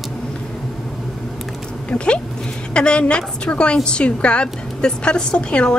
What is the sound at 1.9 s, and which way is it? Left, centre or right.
A woman's voice, left.